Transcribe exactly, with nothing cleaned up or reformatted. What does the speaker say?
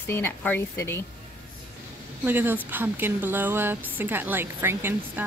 Seen at Party City. Look at those pumpkin blow-ups. They got like Frankenstein.